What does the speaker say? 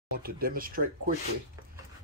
I want to demonstrate quickly.